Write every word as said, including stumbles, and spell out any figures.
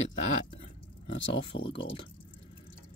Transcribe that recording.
Look at that. That's all full of gold.